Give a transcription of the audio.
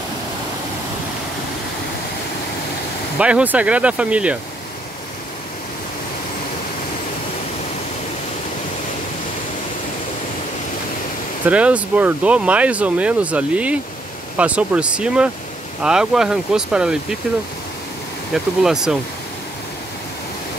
Bairro Sagrada Família. Transbordou mais ou menos ali, passou por cima, a água arrancou os paralelepípedos e a tubulação.